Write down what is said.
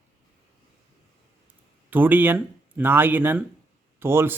துடியன் நாயினன் தோல்.